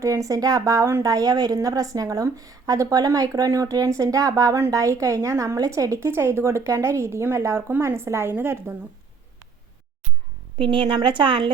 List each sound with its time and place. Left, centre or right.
0.0 s a woman's voice: right
10.6 s speech: right